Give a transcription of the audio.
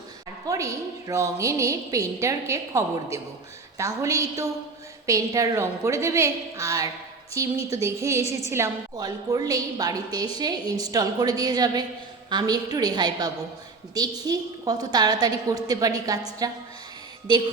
তারপরেই রং এনে পেন্টারকে খবর দেব, তাহলেই তো পেন্টার রং করে দেবে। আর চিমনি তো দেখেই এসেছিলাম, কল করলেই বাড়িতে এসে ইনস্টল করে দিয়ে যাবে, আমি একটু রেহাই পাবো। দেখি কত তাড়াতাড়ি করতে পারি কাজটা। দেখুন।